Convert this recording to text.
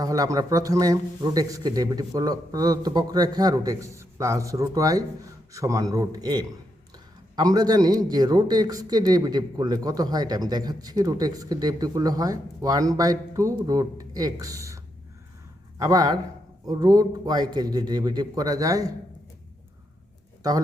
তাহলে আমরা প্রথমে রুট এক্সকে ডেরিভেটিভ করলো, প্রদত্ত বক্ররেখা root x plus root y সমান রুট এ। আমরা জানি যে রুট এক্সকে ডেরিভেটিভ করলে কত হয়, এটা আমি দেখাচ্ছি। রুট এক্সকে ডেরিভেটিভ করলে হয় 1/2 root x। আবার রুট ওয়াইকে যদি ডেরিভেটিভ করা যায় তাহলে।